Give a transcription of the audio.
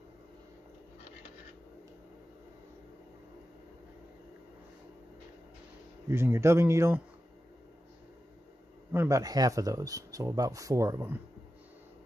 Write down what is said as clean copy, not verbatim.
Using your dubbing needle, run about half of those, so about 4 of them.